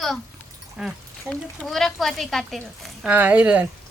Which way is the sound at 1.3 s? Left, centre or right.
Centre.